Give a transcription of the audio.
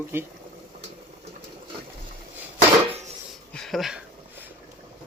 কি?